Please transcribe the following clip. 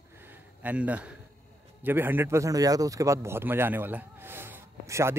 And जब ये 100% हो जाएगा तो उसके बाद बहुत मज़ा आने वाला है। शादी।